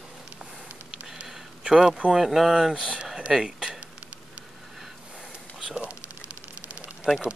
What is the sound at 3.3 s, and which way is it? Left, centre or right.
Speech, centre.